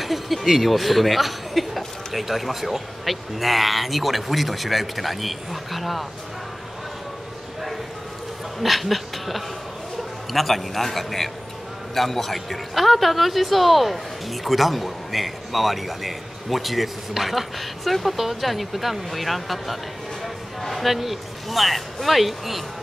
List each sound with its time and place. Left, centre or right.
0.0 s a man's voice: centre
8.5 s a man's voice: centre